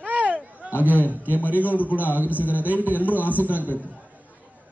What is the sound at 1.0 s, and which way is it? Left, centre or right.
A man's voice, right.